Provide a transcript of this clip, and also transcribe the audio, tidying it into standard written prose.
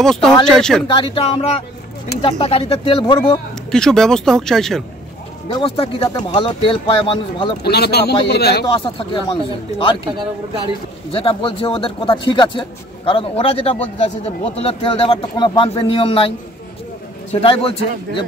ব্যবস্থা হোক চাইছেন? গাড়িটা আমরা 3-4টা গাড়িতে তেল ভরবো। কিছু ব্যবস্থা হোক চাইছেন? ব্যবস্থা কি, যাতে ভালো তেল পায় মানুষ, ভালো পরিষেবা পায়, এটাই তো আশা থাকে মানুষের। আর কি যেটা বলছে ওদের কথা ঠিক আছে, কারণ ওরা যেটা বলতে চাইছে যে বোতলের তেল দেওয়ার তো কোনো পাম্পের নিয়ম নাই, সেটাই বলছে যে।